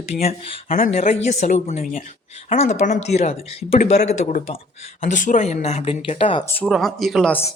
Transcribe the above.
இருப்பீங்க, ஆனால் நிறைய செலவு பண்ணுவீங்க, ஆனால் அந்த பணம் தீராது. இப்படி பரக்கத்தை கொடுப்பான். அந்த சூறா என்ன அப்படின்னு கேட்டால் சூரா இக்லாஸ்.